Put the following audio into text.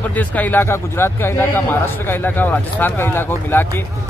प्रदेश का इलाका, गुजरात का इलाका, महाराष्ट्र का इलाका और राजस्थान का इलाका मिला के।